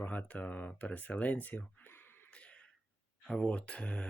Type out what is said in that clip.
Багато переселенців. Вот.